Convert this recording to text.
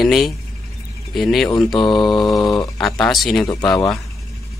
Ini untuk atas, ini untuk bawah.